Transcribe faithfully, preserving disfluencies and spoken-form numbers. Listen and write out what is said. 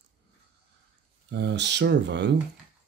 Uh, servo.